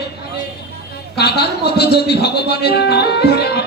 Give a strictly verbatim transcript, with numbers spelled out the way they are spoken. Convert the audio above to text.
কাদার মতো যদি ভগবানের নাম ধরে।